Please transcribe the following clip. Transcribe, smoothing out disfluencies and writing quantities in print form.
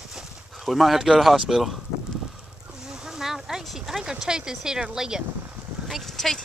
We might have to go to the hospital. Her mouth, I think her tooth has hit her lip. I think the tooth.